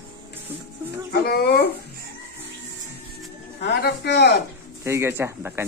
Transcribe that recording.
ᱦᱮᱞᱳ᱾ ᱦᱮᱸ, ᱰᱚᱠᱴᱚᱨ᱾ ᱴᱷᱤᱠ ᱜᱮᱭᱟ, ᱟᱪᱪᱷᱟ, ᱫᱟᱠᱟᱧ।